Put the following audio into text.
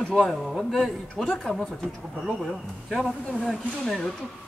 좋아요. 근데 이 조작감은 솔직히 조금 별로고요. 제가 봤을 때는 그냥 기존에 이쪽.